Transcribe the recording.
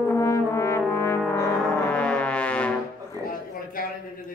Okay. You want to count it into the